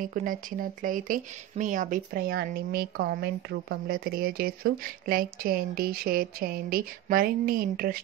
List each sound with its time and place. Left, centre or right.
0.0 s speech: right